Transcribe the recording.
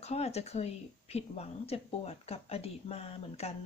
เขาอาจจะเคยผิดหวังเจ็บปวดกับอดีตมาเหมือนกัน